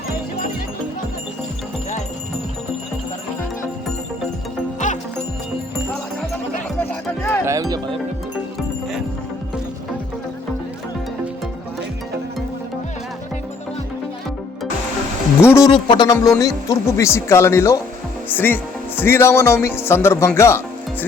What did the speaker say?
గూడూరు పట్టణంలోని తూర్పు బీసీ కాలనీలో శ్రీరామనవమి సందర్భంగా శ్రీ